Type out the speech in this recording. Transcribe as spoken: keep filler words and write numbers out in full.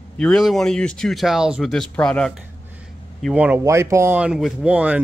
You really want to use two towels with this product. You want to wipe on with one.